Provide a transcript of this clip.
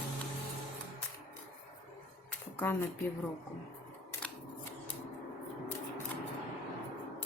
Поки на півроку.